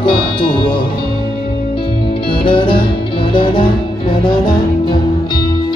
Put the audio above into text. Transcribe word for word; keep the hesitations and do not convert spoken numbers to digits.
Con tu voz. Na, na, na, na, na, na, na, na, na.